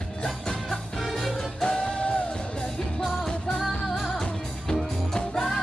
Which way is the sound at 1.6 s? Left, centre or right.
Left.